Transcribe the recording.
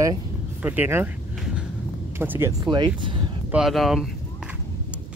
For dinner once it gets late. But.